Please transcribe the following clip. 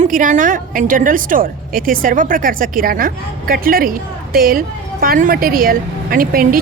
Kirana and general store येथे सर्व प्रकारचा किराणा, कटलरी, तेल, पान मटेरियल आणि पेंडी.